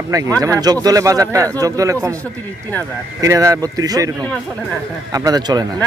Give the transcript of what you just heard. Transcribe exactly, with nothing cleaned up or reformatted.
নাকি যেমন যোগদলে বাজারটা, যোগদলে কম। তিন হাজার। তিন হাজার বত্রিশশো এরকম। চলে না। আপনাদের চলে না।